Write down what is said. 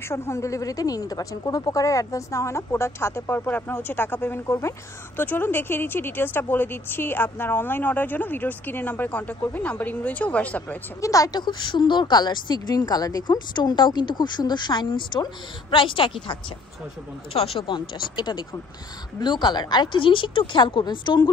Home ডেলিভারিতে নিয়ে নিতে পারছেন, কোনো প্রকারের অ্যাডভান্স না হয় না। প্রোডাক্ট হাতে পাওয়ার পর আপনার হচ্ছে টাকা পেমেন্ট করবেন। তো চলুন দেখিয়ে দিচ্ছি, ডিটেলসটা বলে দিচ্ছি। আপনার অনলাইন অর্ডারের জন্য ভিডিওর স্ক্রিনের নাম্বারে কন্ট্যাক্ট করবেন, নাম্বারিং রয়েছে, হোয়াটসঅ্যাপ রয়েছে। কিন্তু আরেকটা খুব সুন্দর colour, sea green colour, দেখুন স্টোনটাও কিন্তু খুব সুন্দর শাইনিং স্টোন। প্রাইসটা একই থাকছে 650। এটা দেখুন ব্লু কালার। আরেকটা জিনিস একটু খেয়াল করবেন, স্টোনগুলো।